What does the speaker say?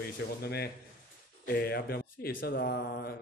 Secondo me abbiamo... Sì, è stata.